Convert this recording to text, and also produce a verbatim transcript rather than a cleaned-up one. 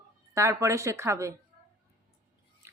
তারপরে সে খাবে।